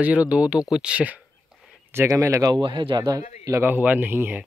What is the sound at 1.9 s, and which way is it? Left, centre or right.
Speech, right.